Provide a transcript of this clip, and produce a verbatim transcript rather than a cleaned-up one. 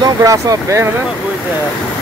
Um braço, uma perna, né? Uma coisa, é.